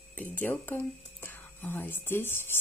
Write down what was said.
Переделка. Здесь.